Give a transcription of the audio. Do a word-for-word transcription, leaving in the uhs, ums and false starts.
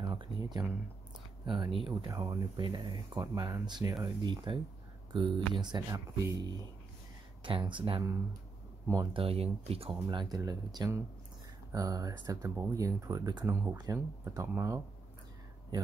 អ្នកគ្នាចឹងនេះឧទាហរណ៍នៅពេលដែលគាត់បាន Snell L E D ទៅគឺយើង set up ពីខាងស្ដាំ monitor យើងពីក្រោមឡើងទៅលើអញ្ចឹងអឺ step ដំបូងយើងធ្វើដូចក្នុងរូបអញ្ចឹងបន្ទាប់មក។